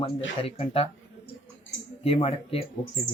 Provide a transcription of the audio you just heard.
1 ತಾರೀಕಂಟ game ಆಡೋಕ್ಕೆ ಹೋಗ್ತಿದ್ವಿ.